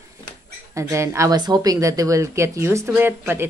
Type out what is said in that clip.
And then I was hoping that they will get used to it, but it